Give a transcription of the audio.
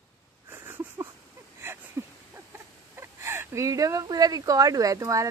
Video में पूरा record हुआ है तुम्हारा।